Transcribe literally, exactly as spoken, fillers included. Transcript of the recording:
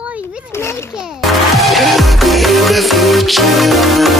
Let's make it. In the future.